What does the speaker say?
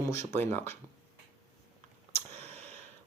Що по-інакшому.